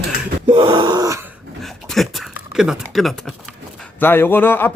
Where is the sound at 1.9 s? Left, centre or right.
Centre.